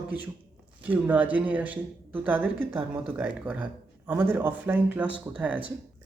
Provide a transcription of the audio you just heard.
কিছু কেউ না জেনে আসে, তো তাদেরকে তার মতো গাইড করা হয়। আমাদের অফলাইন ক্লাস কোথায় আছে?